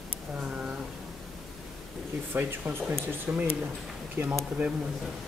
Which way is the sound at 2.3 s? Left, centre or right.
Right.